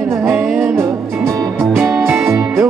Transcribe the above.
Hannah.